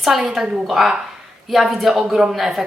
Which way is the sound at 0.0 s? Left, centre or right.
Centre.